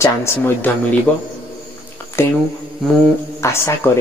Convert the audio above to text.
Chance ମଧ୍ୟ ମିଳିବ। ତେଣୁ ମୁଁ ଆଶା କରେ।